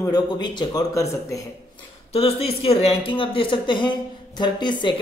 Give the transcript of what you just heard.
Video को भी checkout कर सकते हैं। तो दोस्तों इसकी रैंकिंग आप देख सकते हैं 32nd।